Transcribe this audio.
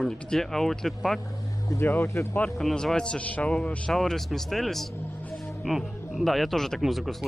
Где Аутлет Парк? Где Аутлет Парк, он называется Шаурис Мистелис. Ну, да, я тоже так музыку слушаю.